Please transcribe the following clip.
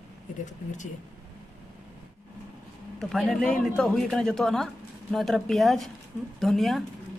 ये देख सकते हैं मिर्ची है। तो फाइनली नितो हुई कना जतो ना नोय तरह प्याज धनिया।